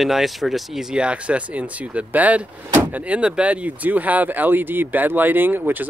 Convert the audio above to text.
Nice for just easy access into the bed. And in the bed, you do have LED bed lighting, which is